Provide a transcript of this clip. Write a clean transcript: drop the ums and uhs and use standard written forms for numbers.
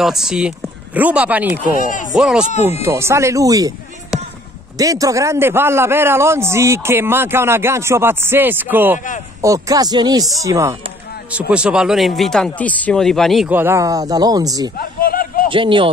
Ozzi ruba Panico, buono lo spunto, sale lui, dentro grande palla per Alonzi che manca un aggancio pazzesco, occasionissima su questo pallone invitantissimo di Panico ad Alonzi. Jenny.